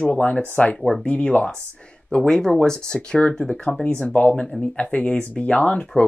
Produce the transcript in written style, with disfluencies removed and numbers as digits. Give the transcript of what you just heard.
Line of Sight, or BVLOS. The waiver was secured through the company's involvement in the FAA's Beyond